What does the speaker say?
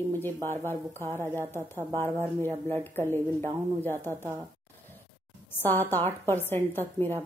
मुझे बार बार बुखार आ जाता था, बार बार मेरा ब्लड का लेवल डाउन हो जाता था, 7-8% तक मेरा।